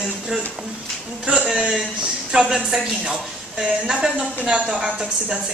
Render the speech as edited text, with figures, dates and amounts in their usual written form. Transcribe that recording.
problem zaginął. Na pewno wpływ na to antyoksydacja.